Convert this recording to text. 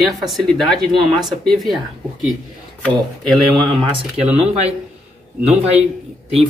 Tem a facilidade de uma massa PVA, porque ó, ela é uma massa que ela não vai tem.